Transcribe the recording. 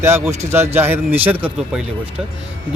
त्या गोष्टीचा जाहीर निषेध करतो पहिली गोष्ट.